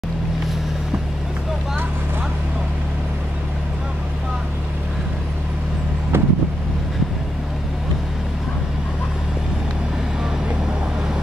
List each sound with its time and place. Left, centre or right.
6.1 s vehicle: right